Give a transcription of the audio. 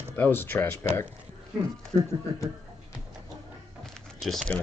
That was a trash pack. Just gonna